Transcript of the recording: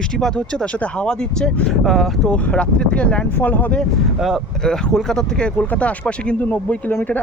বৃষ্টিপাত হচ্ছে, তার সাথে হাওয়া দিচ্ছে। তো রাত্রির থেকে ল্যান্ডফল হবে কলকাতার থেকে, কলকাতার আশপাশে কিন্তু 90 কিলোমিটারের।